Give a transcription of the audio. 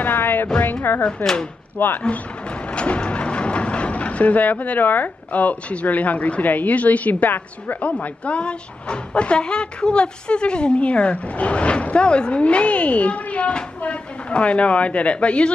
I bring her her food. Watch. As soon as I open the door, oh, she's really hungry today. Usually she backs, oh my gosh, what the heck? Who left scissors in here? That was me. I know, I did it. But usually